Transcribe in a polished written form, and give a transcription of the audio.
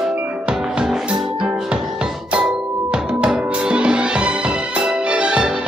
(no speech)